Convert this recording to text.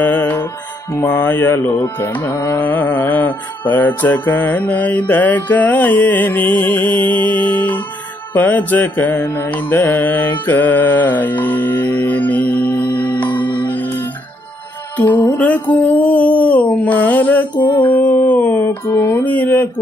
माया लोकमा पचकनाइ दकायेनी, पचकनाइ दकायेनी। तुरको मरको कुणिरको।